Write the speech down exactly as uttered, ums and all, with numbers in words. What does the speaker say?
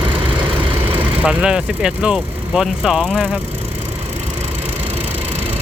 บัลเลอร์สิบเอ็ด ลูกบน สอง นะครับ